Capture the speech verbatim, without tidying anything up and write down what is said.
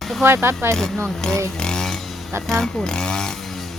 ค่อยๆตัดไปถึงน้องเคย ตัดทางพุ่น